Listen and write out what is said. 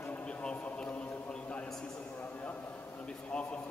On behalf of the Roman Catholic Diocese of Oradea, on behalf of